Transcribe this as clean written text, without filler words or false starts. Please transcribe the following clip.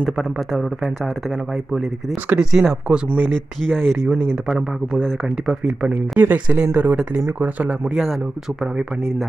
இந்த படம் பார்த்து அவரோட ஃபேன்ஸ் ஆகிறதுக்கான வாய்ப்புகள் இருக்குது. Scene of course உண்மையிலேயே தீயா எரியும். நீங்கள் இந்த படம் பார்க்கும்போது அதை கண்டிப்பாக ஃபீல் பண்ணுவீங்க. விஎஃப்எக்ஸில் எந்த ஒரு இடத்துலையுமே குறை சொல்ல முடியாத அளவுக்கு சூப்பராகவே பண்ணியிருந்தாங்க.